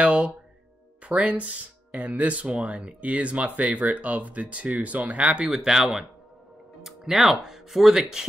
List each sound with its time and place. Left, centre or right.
0.0 s music: right
1.0 s speech: right